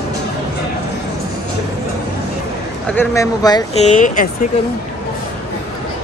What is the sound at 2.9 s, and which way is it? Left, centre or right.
Speech, centre.